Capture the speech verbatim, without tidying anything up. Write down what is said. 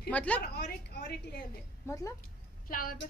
मतलब? और एक और एक लेयर है. मतलब? फ्लावर.